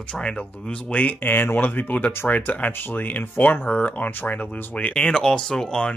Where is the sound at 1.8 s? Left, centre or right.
Left.